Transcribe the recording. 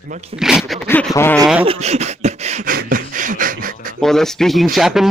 Huh? Well, they're speaking Japanese.